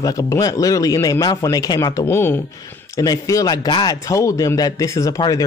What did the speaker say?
Like a blunt literally in their mouth when they came out the womb. And they feel like God told them that this is a part of their